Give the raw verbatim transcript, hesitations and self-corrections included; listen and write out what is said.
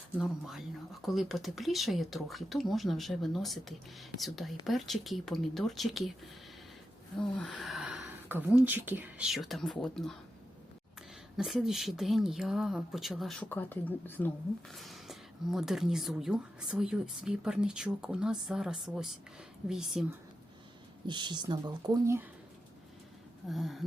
Нормально. А коли потеплішає трохи, то можна вже виносити сюди і перчики, і помідорчики, о, кавунчики, що там вгодно. На слідуючий день я почала шукати знову, модернізую свою, свій парничок. У нас зараз ось вісім і шість на балконі. Е,